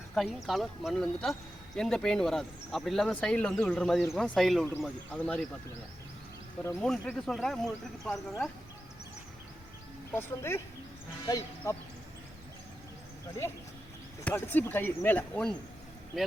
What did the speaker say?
கையும் காலும் மண்ணில் இருந்துட்டால் எந்த பெயின் வராது. அப்படி இல்லாமல் சைடில் வந்து விழுற மாதிரி இருக்கும், சைடில் விழுற மாதிரி, அது மாதிரி பார்த்துக்கோங்க. ஒரு 3 ட்ரிக்கு சொல்கிறேன், 3 ட்ரிக்கு பாருங்க. ஃபர்ஸ்ட் வந்து கை அப், ரெடி, அடிச்சு இப்போ கை மேலே 1 மேலே.